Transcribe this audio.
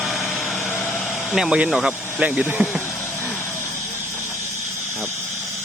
แนมมาเห็นหรอกครับ แรงบิด ครับ